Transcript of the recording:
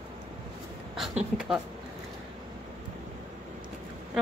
Oh my god.